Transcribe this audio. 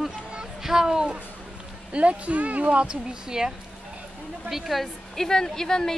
How lucky you are to be here, because even.